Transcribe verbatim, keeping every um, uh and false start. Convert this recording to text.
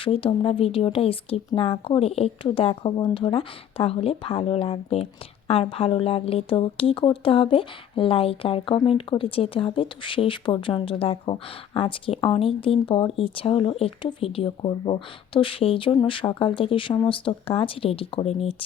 তোমরা ভিডিওটা স্কিপ না করে একটু দেখো বন্ধুরা, তাহলে ভালো লাগবে। আর ভালো লাগলে তো কি করতে হবে, লাইক আর কমেন্ট করে যেতে হবে। তো শেষ পর্যন্ত দেখো। আজকে অনেক দিন পর ইচ্ছা হলো একটু ভিডিও করব, তো সেই জন্য সকাল থেকে সমস্ত কাজ রেডি করে নিচ্ছি।